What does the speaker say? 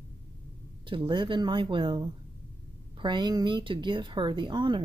to live in my will, praying me to give her the honor.